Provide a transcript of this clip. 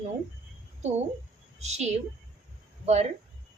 तू, शिव, वर.